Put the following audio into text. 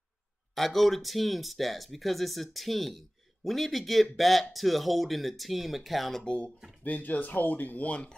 I go to team stats because it's a team. We need to get back to holding the team accountable than just holding one